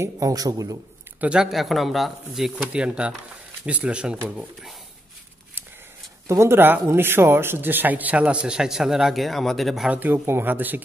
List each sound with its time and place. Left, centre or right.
0.0 s a man's voice: right
1.2 s speech: centre
1.5 s speech: centre
2.5 s speech: centre
6.2 s speech: right; by 9.8 s centre
9.8 s speech: right